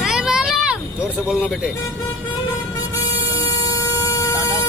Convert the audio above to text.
नहीं मालूम। जोर से बोलना बेटे।